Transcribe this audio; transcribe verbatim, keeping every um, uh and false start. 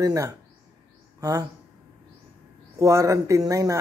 Na. Ha? Quarantine na.